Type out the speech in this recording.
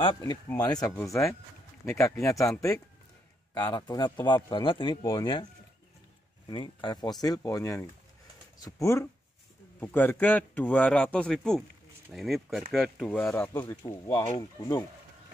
Maaf, ini pemanis sahabat bonsai. Ini kakinya cantik, karakternya tua banget ini pohonnya. Ini kayak fosil pohonnya nih. Subur, buka harga 200.000. Nah, ini buka harga 200.000, wahung gunung.